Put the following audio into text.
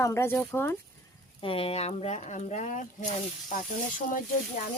আমরা যখন আমরা পাটনের সময় যদি আমি।